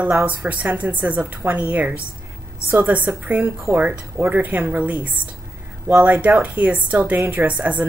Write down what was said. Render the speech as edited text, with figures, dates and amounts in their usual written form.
Allows for sentences of 20 years, so the Supreme Court ordered him released. While I doubt he is still dangerous as a